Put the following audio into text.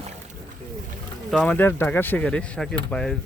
তো আমাদের ঢাকার শিকারী সাকিব ভাইয়ের।